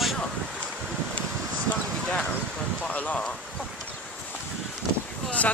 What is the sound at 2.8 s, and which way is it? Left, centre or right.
Speech, left.